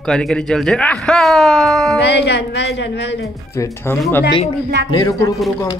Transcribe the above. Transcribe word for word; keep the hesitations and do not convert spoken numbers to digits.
काली काली जल जाए। Well done well done well done. फिर हम अभी नहीं, रुको रुको रुको, हम।